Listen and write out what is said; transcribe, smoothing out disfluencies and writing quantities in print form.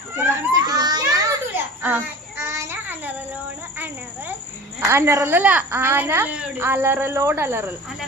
ആ. ആന അനറലോട് അനറൽ. അനറലല്ല, ആന അലറലോട് അലറൽ.